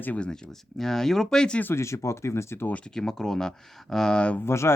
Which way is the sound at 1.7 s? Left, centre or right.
Left.